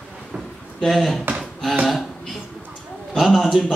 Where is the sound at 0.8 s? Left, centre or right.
Centre.